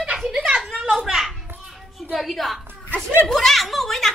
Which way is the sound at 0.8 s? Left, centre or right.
Right.